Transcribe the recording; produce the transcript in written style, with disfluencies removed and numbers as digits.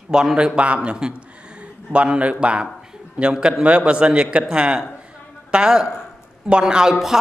បុណ្យឬបាបញោម? បុណ្យឬបាប? ញោមគិតមើល បើសិនជាគិតថាតើបុណ្យឲ្យផល។